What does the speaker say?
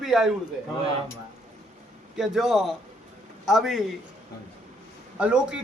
બી આવ્યું છે કે જો આવી અલૌકિક.